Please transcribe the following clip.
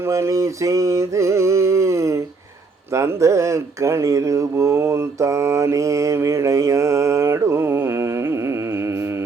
வலி செய்து தந்த களிறு போல் தானே விளையாடும்.